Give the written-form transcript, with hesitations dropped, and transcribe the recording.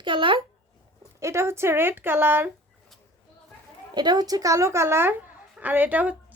Colour, এটা হচ্ছে red colour, এটা হচ্ছে কালো কালার, আর এটা।